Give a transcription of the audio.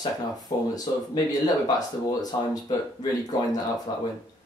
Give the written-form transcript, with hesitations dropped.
Second half performance, sort of maybe a little bit back to the wall at times, but really grinding that out for that win.